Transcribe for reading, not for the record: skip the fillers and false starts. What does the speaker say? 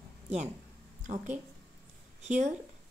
N. Okay, here.